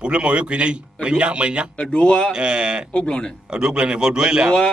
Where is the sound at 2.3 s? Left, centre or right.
Right.